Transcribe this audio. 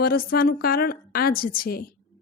વરસવાનું કારણ આ જ છે.